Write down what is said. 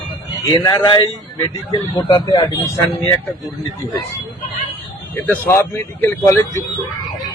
NRI medical কোটাতে admission নিয়ে একটা দুর্নীতি হয়েছে, এতে সব মেডিকেল কলেজ যুক্ত।